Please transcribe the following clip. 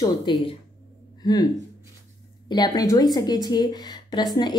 74. એટલે આપણે જોઈ શકીએ છીએ પ્રશ્ન.